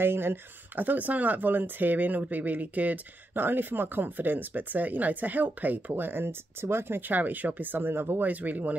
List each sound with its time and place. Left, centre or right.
0.0 s speech: right